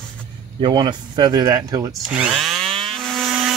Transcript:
You'll want to feather that until it's smooth.